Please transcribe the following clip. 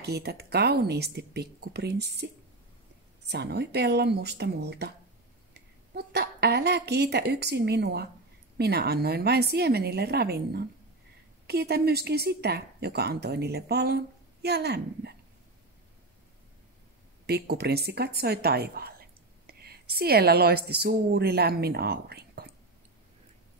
Kiität kauniisti, pikkuprinssi, sanoi pellon musta multa. Mutta älä kiitä yksin minua, minä annoin vain siemenille ravinnon. Kiitä myöskin sitä, joka antoi niille valon ja lämmön. Pikkuprinssi katsoi taivaalle. Siellä loisti suuri lämmin aurinko.